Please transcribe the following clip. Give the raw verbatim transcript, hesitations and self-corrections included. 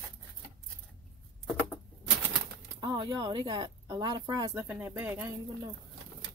Oh, y'all, they got a lot of fries left in that bag. I ain't even know.